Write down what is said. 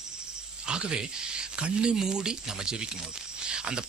ஆகவே கண்ணை மூடி நம்ம ஜெபிக்கும் போது அந்த